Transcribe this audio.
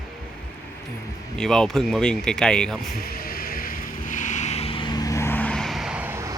มีว่าวพึ่งมาวิ่งไกลๆครับ